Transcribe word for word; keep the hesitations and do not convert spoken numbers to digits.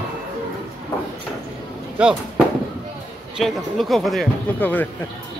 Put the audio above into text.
Go. Jada, look over there. Look over there.